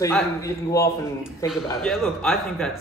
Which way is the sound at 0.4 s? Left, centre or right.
Centre.